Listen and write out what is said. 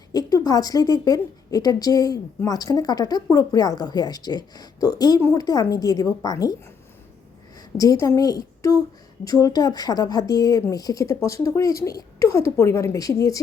একটু ভাজলেই দেখবেন এটার যে মাঝখানে কাটাটা পুরোপুরি আলগা হয়ে আসছে। তো এই মুহূর্তে আমি দিয়ে দেবো পানি। যেহেতু আমি একটু ঝোলটা সাদা ভাত দিয়ে মেখে খেতে পছন্দ করি, এই জন্য একটু হয়তো পরিমাণে বেশি দিয়েছি।